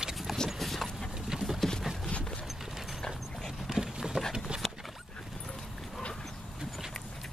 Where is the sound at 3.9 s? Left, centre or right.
Centre.